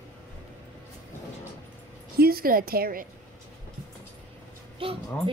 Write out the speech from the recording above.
He's gonna tear it. Well,